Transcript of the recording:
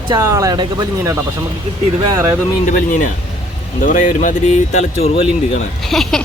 ചാളയുടെ ഒക്കെ പലിഞ്ഞീനാട്ടാ. പക്ഷെ നമുക്ക് കിട്ടിയത് വേറെ ഏതോ മീനിന്റെ പലിഞ്ഞീനാ. എന്താ പറയാ, ഒരുമാതിരി തലച്ചോറ് വലിയുണ്ട് കാണാൻ.